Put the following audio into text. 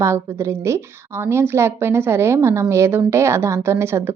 బాగా కుదిరింది. ఆనియన్స్ లేకపోయినా సరే మనం ఏది ఉంటే దాంతోనే సర్దు.